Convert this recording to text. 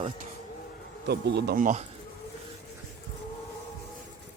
Але то було давно.